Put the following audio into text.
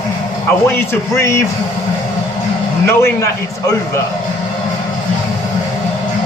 I want you to breathe knowing that it's over.